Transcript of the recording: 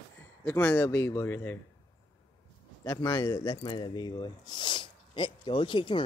Look at my little baby boy right there. That's my little baby boy. Hey, go take some.